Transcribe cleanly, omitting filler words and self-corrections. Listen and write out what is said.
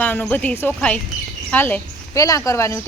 બધી ચોખાઈ હાલે. પેલા કરવાનું.